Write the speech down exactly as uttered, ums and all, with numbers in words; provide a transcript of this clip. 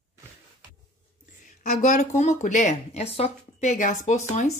Agora, com uma colher, é só pegar as porções.